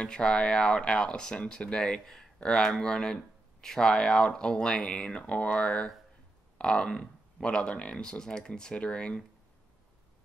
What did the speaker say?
Try out Allison today, or I'm going to try out Elaine, or what other names was I considering?